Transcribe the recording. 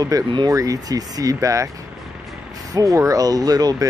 Bit more ETC back for a little bit.